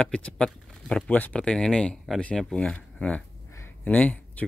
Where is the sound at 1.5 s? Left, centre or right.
Centre.